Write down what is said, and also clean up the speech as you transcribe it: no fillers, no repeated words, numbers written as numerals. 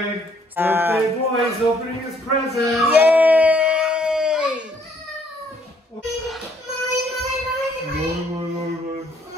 Birthday boy is opening his present. Yay! More, more, more, more.